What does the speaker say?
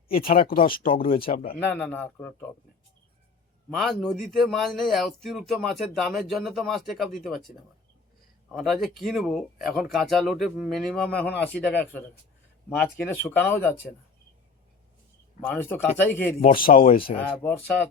এছাড়া কোথাও স্টক রয়েছে আপনার? না না না, আর কোনো টক নেই। মাছ নদীতে মাছ নেই, অতিরিক্ত মাছের দামের জন্য তো মাছ টেক আপ দিতে পারছি না। আমরা যে কিনবো এখন কাঁচা লোটে মিনিমাম এখন 80 টাকা 100 টাকা, মাছ কিনে শুকানোও যাচ্ছে না, মানুষ তো কাঁচাই খেয়ে দিচ্ছে। বর্ষাও এসে গেছে। হ্যাঁ, বর্ষা।